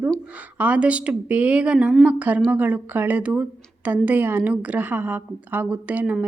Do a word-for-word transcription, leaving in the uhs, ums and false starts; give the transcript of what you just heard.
ಆದಷ್ಟು ಬೇಗ ನಮ್ಮ ಕರ್ಮಗಳು ಕಳೆದು ತಂದೆಯ ಅನುಗ್ರಹ ಆಗುತ್ತೆ ನಮ್ಮ.